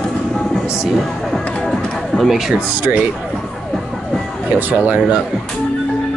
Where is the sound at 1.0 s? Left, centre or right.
Centre.